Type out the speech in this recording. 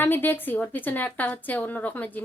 আমি দেখছি ওর পিছনে একটা হচ্ছে অন্য রকমের জিনিস।